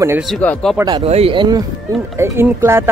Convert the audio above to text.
भनेको चाहिँ कपडाहरू है, इन्क्लाता।